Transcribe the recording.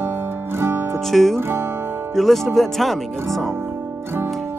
For two, you're listening for that timing of the song.